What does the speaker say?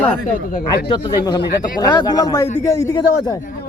আইতো তো যাইমু এটা তো কোন হ্যাঁ দুলাল ভাই, এদিকে এদিকে যাওয়া যায়।